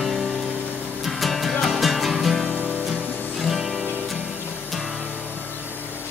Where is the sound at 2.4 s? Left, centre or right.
Right.